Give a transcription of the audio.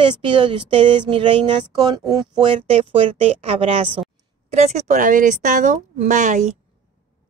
Despido de ustedes, mis reinas, con un fuerte, fuerte abrazo. Gracias por haber estado. Bye.